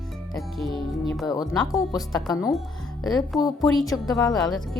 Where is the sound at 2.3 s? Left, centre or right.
Centre.